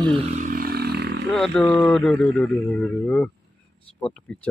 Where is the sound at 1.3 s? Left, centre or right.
Centre.